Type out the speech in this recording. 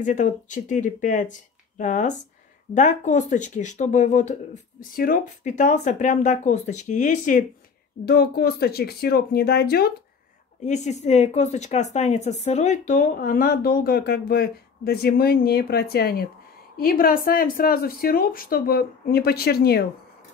Где-то вот 4-5 раз до косточки, чтобы вот сироп впитался прям до косточки. Если до косточек сироп не дойдет, если косточка останется сырой, то она долго как бы до зимы не протянет. И бросаем сразу в сироп, чтобы не почернел.